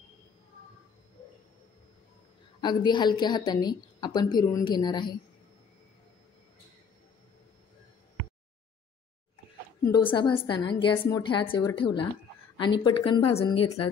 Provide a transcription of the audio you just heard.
अगदी हलक्या हाताने आपण फिरवून घेणार आहे. डोसा भाजताना गॅस मोठ्या आचेवर ठेवला आणि पटकन भाजून घेतला.